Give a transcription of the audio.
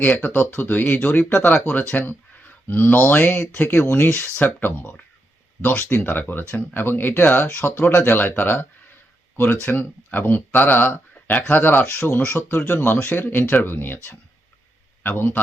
একটা তথ্য দিই, এই জরিপটা তারা করেছেন 9 থেকে 19 সেপ্টেম্বর, 10 দিন তারা করেছেন এবং এটা 17টা জেলায় তারা করেছেন এবং তারা 1869 জন মানুষের ইন্টারভিউ নিয়েছেন এবং।